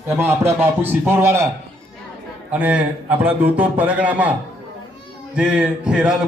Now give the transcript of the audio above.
એમાં આપણા બાપુ સિપોરવાળા અને આપણા દોતોર પરગણામાં જે ખેરાલુ.